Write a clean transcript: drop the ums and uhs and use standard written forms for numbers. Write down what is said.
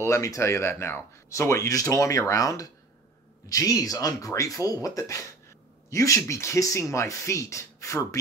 Let me tell you that now. So what, you just don't want me around? Geez, ungrateful? What the... You should be kissing my feet for